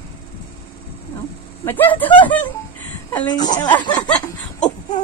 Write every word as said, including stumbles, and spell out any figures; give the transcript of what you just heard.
มาเจ้าตัว อะไรเนี่ยล่ะ